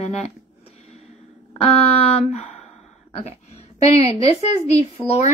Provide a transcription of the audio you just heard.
Minute. Okay. But anyway, this is the Floor.